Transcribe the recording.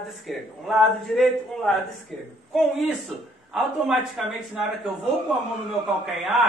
Esquerdo. Um lado direito, um lado esquerdo. Com isso, automaticamente na hora que eu vou com a mão no meu calcanhar,